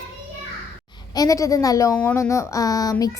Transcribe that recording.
എന്നിട്ടിത് നല്ലോണം ഒന്ന് മിക്സ്.